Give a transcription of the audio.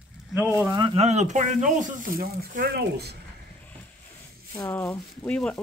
No, none of the pointed noses. We don't want a square nose. So we